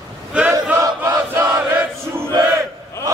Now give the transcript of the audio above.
Δεν θα παζαρέψουμε.